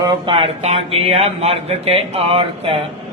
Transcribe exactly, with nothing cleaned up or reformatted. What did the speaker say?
گھاڑتاں کی آ؟ مرد تے عورت۔